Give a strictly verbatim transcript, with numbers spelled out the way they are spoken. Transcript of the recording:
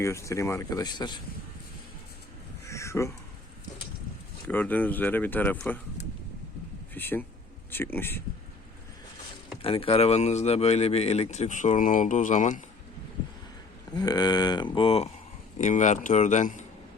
Göstereyim arkadaşlar. Şu gördüğünüz üzere bir tarafı fişin çıkmış. Yani karavanınızda böyle bir elektrik sorunu olduğu zaman eee, bu invertörden.